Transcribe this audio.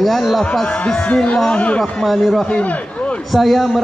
Dengan lafaz Bismillahirrahmanirrahim, saya.